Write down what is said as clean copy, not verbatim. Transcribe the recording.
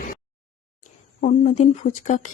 অন্যদিন ফুচকা।